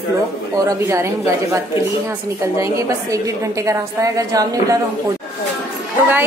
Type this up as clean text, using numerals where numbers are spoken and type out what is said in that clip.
लोग और अभी जा रहे हैं हम गाजियाबाद के लिए। यहाँ से निकल जाएंगे, बस 1-1.5 घंटे का रास्ता है। अगर जाम नहीं मिला तो हम पहुँच। तो गाइस।